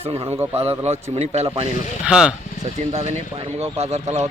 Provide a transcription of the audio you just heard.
हणमगाव पाझर तलाव चिमणी प्यायला पाणी नव्हतं. सचिन दादाने हणमगाव पाझर तलाव.